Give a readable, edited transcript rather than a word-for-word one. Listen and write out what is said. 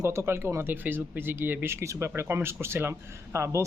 গতকালকে ওনাদের ফেসবুক পেজে গিয়ে বেশ কিছু ব্যাপারে কমেন্টস করছিলাম।